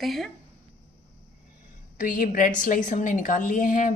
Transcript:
हैं। तो ये ब्रेड स्लाइस हमने निकाल लिए हैं।